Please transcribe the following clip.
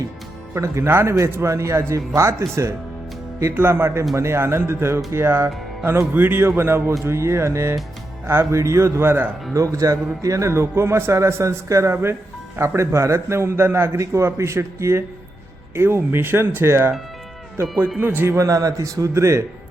પણ જ્ઞાન વહેંચવાની આ જે વાત છે, એટલા માટે મને આનંદ થયો કે આનો વિડીયો બનાવવો જોઈએ અને આ વિડીયો દ્વારા લોકજાગૃતિ અને લોકોમાં સારા સંસ્કાર આવે, આપણે ભારતને ઉમદા નાગરિકો આપી શકીએ એવું મિશન છે આ. તો કોઈકનું જીવન આનાથી સુધરે.